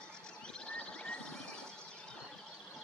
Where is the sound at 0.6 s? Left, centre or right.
Centre.